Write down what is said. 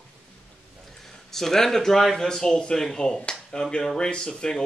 So then to drive this whole thing home, I'm going to erase the thing.